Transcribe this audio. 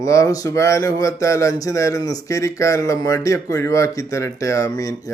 അള്ളാഹു സുബ്ഹാനഹു വ തആല 5 നേരം നിസ്കരിക്കാനുള്ള മടിയൊക്കെ ഒഴിവാക്കി തരട്ടെ. ആമീൻ.